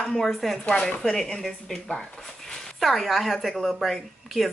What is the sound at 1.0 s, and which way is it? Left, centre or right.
Speech, centre.